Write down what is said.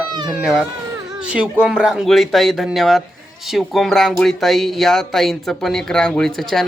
धन्यवाद. शिवकोम रांगोळीताई धन्यवाद. शिवकोम रांगोळीताई या ताईंचं पण एक रांगोळीचं चॅनल.